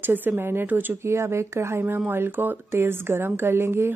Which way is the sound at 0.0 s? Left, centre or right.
Right.